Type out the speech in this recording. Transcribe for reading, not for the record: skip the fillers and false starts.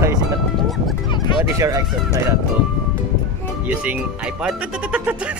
What is your exercise at home? Using iPad?